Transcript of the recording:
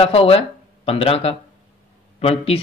इजाफा हुआ है? 15 का। 20।